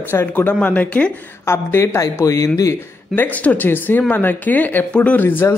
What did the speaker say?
Website కూడా మనకి update అయిపోయింది. నెక్స్ట్ వచ్చేసి మనకి ఎప్పుడు రిజల్ట్స్.